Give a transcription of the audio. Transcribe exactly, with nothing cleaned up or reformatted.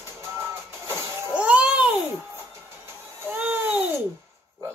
Oh! Oh!